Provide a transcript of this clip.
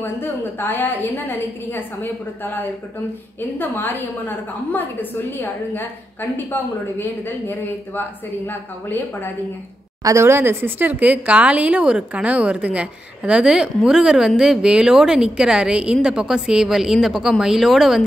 வந்து உங்கள் தாயார் என்ன நினைக்கிறீங்க, சமயபுரத்தாலாக இருக்கட்டும், எந்த மாரியம்மனாக இருக்கும், அம்மா கிட்ட சொல்லி அழுங்க, கண்டிப்பாக உங்களோட வேண்டுதல் நிறைவேற்றுவா. சரிங்களா? கவலையே படாதீங்க. அதோட அந்த சிஸ்டருக்கு காலையில் ஒரு கனவு வருதுங்க. அதாவது முருகர் வந்து வேலோடு நிற்கிறாரு, இந்த பக்கம் சேவல், இந்த பக்கம் மயிலோடு வந்து.